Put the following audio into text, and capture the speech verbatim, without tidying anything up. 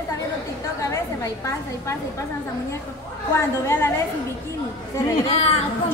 Está viendo TikTok a veces, va y pasa y pasa y pasa esa muñeca. Cuando ve a la vez sin bikini, se regresa.